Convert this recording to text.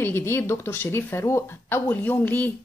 الجديد دكتور شريف فاروق أول يوم ليه.